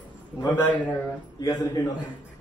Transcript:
I'm going back. You guys didn't hear nothing.